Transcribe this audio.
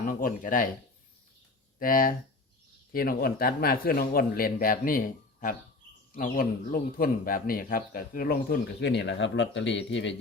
น้องอ้นก็ได้ แต่ ที่น้องอ้นตัดมาคือน้องอ้นเรียนแบบนี้ครับ น้องอ้นลงทุนแบบนี้ครับก็คือลงทุนก็คือนี่แหละครับลอตเตอรี่ที่ไป